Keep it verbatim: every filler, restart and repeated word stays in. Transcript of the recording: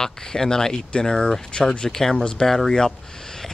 And then I ate dinner, charged the camera's battery up,